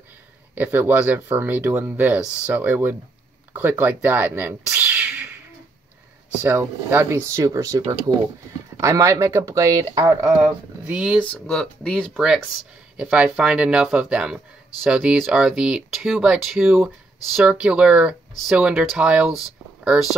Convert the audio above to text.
if it wasn't for me doing this. So it would click like that and then... So that'd be super, super cool. I might make a blade out of these bricks if I find enough of them. So these are the 2x2 circular cylinder tiles, or